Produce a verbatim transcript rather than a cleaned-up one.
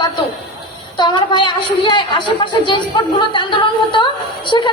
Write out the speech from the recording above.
তো আমার ভাই আশুলিয়ায় আশেপাশে যে স্পটগুলোতে আন্দোলন হতো সেখানে।